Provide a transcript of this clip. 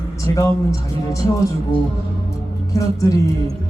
제가 없는 자리를 채워주고 캐럿들이.